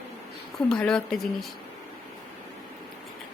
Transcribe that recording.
খুব ভালো একটা জিনিস।